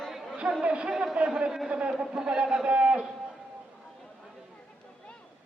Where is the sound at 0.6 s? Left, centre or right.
Right.